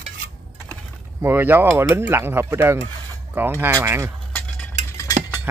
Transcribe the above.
Mưa gió và lính lặn hụp hết trơn, còn hai mạng.